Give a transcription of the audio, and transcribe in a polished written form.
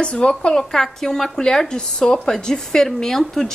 Vou colocar aqui uma colher de sopa de fermento de